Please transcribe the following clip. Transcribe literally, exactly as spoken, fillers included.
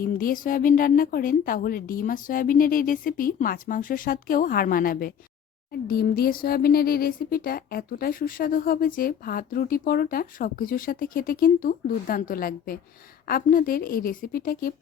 ডিম দিয়ে সয়াবিন রান্না করেন, তাহলে ডিম আর সয়াবিনের এই রেসিপি মাছ মাংসের স্বাদকেও হার মানাবে। ডিম দিয়ে সয়াবিনের এই রেসিপিটা এতটাই সুস্বাদু হবে যে ভাত, রুটি, পরোটা সব কিছুর সাথে খেতে কিন্তু দুর্দান্ত লাগবে। আপনাদের এই রেসিপিটাকে।